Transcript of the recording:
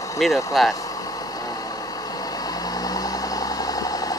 Middle class.